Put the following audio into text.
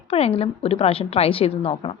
എപ്പോഴെങ്കിലും ഒരു പ്രാവശ്യം ട്രൈ ചെയ്ത് നോക്കണം.